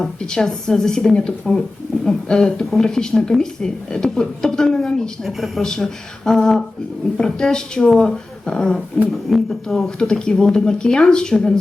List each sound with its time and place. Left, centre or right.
0.0 s speech: centre
5.2 s speech: centre
5.6 s speech: centre